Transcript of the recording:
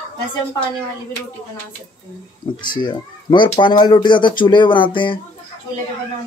वैसे हम पानी वाली भी रोटी बना सकते हैं। अच्छा, मगर पानी वाली रोटी ज़्यादा चूल्हे पे बनाते हैं। चूल्हे पे बनाने।